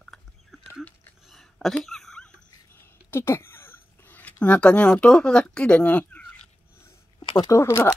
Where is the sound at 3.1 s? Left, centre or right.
Left.